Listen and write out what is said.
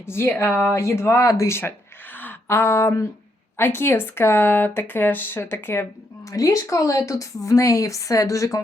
Едва дышать. Айкеївське таке ж таке ліжко, але тут в неї все дуже.